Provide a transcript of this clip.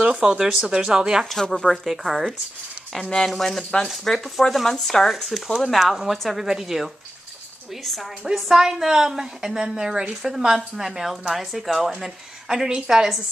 Little folders, so there's all the October birthday cards. And then when the month, right before the month starts, we pull them out, and what's everybody do? We sign them. We sign them, and then they're ready for the month, and I mail them out as they go. And then underneath that is a